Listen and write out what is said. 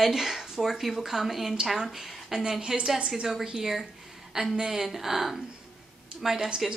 For people come in town, and then his desk is over here, and then my desk is